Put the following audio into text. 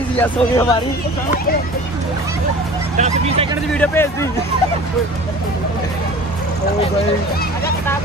Yes हो गई हमारी। 10-20 सेकंड की वीडियो भेज दी। ओ भाई।